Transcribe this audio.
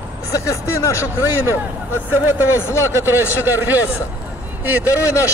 Захисти нашу країну от всего того зла, которое сюда рвется. И даруй.